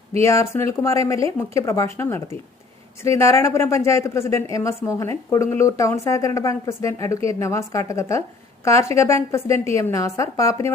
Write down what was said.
VR Sunilkumar MLA മുഖ്യപ്രഭാഷണം നടത്തി. Sreenarayanapuram panchayat president MS Mohanan, Kodungallur town സഹകരണ bank president advocate Nawaz Kattakath, കാർഷിക bank president TM Nasar, Pappini.